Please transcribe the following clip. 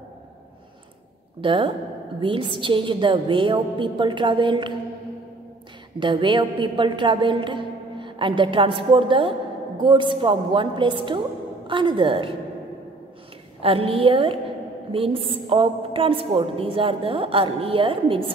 The wheels changed the way of people traveled, the way of people traveled, and the transport the goods from one place to another. Earlier means of transport. These are the earlier means.